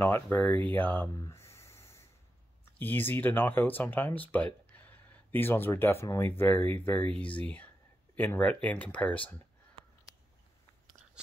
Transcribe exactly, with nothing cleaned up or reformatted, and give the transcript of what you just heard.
Not very um, easy to knock out sometimes, but these ones were definitely very, very easy in re in comparison.